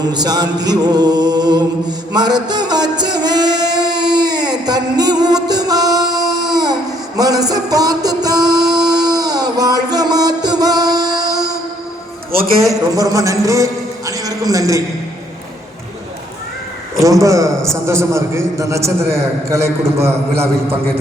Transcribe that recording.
சாந்தி ஓம். மரத்தை வச்சவன் தண்ணி ஊத்துவான், மனச பார்த்து தான் வாழ்வ மாத்துவான். ஓகே, ரொம்ப ரொம்ப நன்றி. அனைவருக்கும் நன்றி. ரொம்ப சந்தோஷமாக இருக்குது இந்த நட்சத்திர கலை குடும்ப விழாவில் பங்கேற்று.